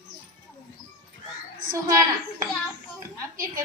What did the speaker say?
Suhana.